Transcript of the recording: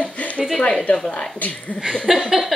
Quite a double act.